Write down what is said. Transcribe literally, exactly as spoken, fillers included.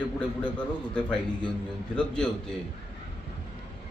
पुढे पुढे करत होते, फायली घेऊन घेऊन फिरत जे होते.